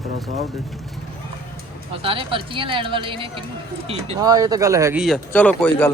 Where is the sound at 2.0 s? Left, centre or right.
Centre.